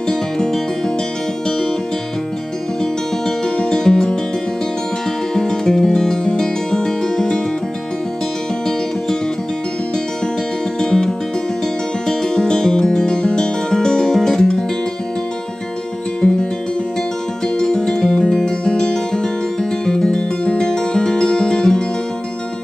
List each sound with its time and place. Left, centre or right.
0.1 s music: centre
2.8 s music: centre
5.3 s music: centre
10.8 s music: centre
17.6 s music: centre
18.4 s music: centre